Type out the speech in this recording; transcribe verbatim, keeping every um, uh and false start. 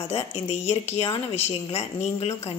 இந்த இயற்கையான விஷயங்களை நீங்களும் கண்.